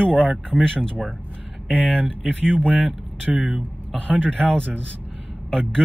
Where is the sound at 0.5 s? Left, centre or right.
Right.